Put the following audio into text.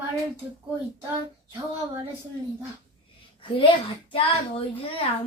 말을 듣고 있던 혀가 말했습니다. 그래 봤자 너희들은.